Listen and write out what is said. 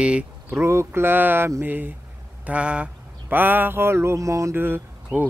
Proclamer ta parole au monde.